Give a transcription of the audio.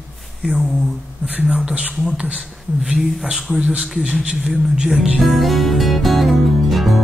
Eu, no final das contas, vi as coisas que a gente vê no dia a dia.